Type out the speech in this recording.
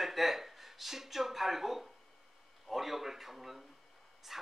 때 10중 8구 어려움을 겪는.